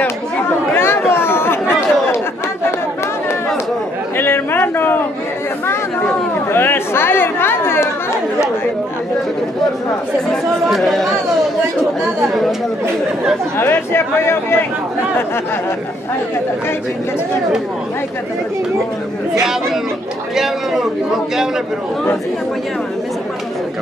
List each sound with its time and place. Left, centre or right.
0.7 s chatter: left
4.2 s a sound: left
6.5 s chatter: left
10.8 s a man's voice: centre
13.6 s speech: left
20.3 s a man's voice: centre